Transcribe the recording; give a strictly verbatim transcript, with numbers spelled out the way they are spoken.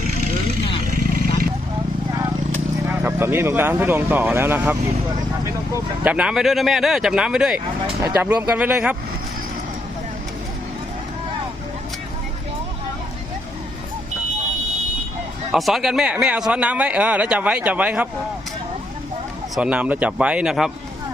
ครับตอนนี้หลวงตาท่านธุดงค์ต่อแล้วนะครับ จับน้ำไปด้วยนะแม่เด้อจับน้ำไปด้วย จับรวมกันไว้เลยครับ เอาซ้อนกันแม่แม่เอาซ้อนน้ำไว้เออแล้วจับไว้จับไว้ครับ ซ้อนน้ำแล้วจับไว้นะครับ